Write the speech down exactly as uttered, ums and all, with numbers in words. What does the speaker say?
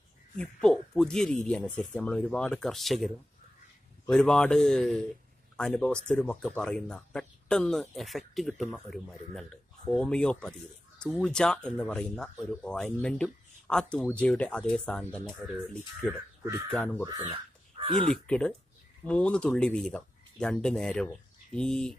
ഇപ്പോൾ പുതിയ രീതി അനുസരിച്ച് നമ്മൾ ഒരുപാട് കർഷകരും ഒരുപാട് അനുഭവസ്ഥരുമൊക്കെ പറയുന്ന പെട്ടെന്ന് എഫക്റ്റ് കിട്ടുന്ന ഒരു മരുന്നുണ്ട് ഹോമിയോപ്പതിയിൽ. തൂജ എന്ന് പറയുന്ന ഒരു ഓയിൻമെൻറ്റും ആ തൂജയുടെ അതേ സാധനം തന്നെ ഒരു ലിക്വിഡ് കുടിക്കാനും കൊടുക്കുന്ന ഈ ലിക്വിഡ് മൂന്ന് തുള്ളി വീതം രണ്ട് നേരവും ഈ.